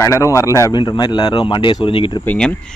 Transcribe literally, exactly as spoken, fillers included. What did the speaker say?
ட்ரைலரும் வரல அப்படின்ற மாதிரி எல்லாரும் மண்டையை சொரிஞ்சிக்கிட்டு இருப்பீங்க.